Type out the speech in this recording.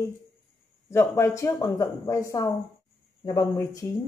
Rộng vai trước bằng rộng vai sau là bằng 19.